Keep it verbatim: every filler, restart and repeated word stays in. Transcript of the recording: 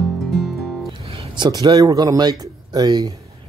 So today we're gonna make a